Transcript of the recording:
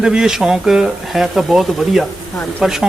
وی ایہہ شوق ہے تاں بہت ودھیا، پر شوق۔